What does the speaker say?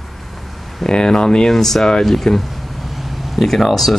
And on the inside you can also